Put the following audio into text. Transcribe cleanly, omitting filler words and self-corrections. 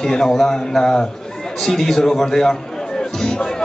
And all that, and CDs are over there.